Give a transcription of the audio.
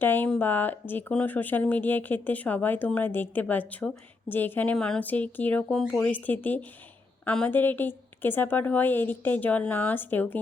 Time বা যে কোনো সোশ্যাল মিডিয়ার ক্ষেত্রে সবাই তোমরা দেখতে পাচ্ছ যে এখানে মানুষের কীরকম পরিস্থিতি। আমাদের এটি কেশাপাট হয়, এই দিকটায় জল না আসলেও।